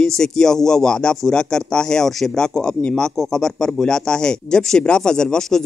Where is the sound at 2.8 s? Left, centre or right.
Left.